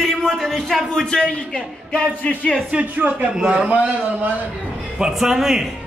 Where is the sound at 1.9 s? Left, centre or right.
Left.